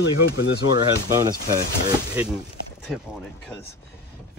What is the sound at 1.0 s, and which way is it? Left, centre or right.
Speech, centre.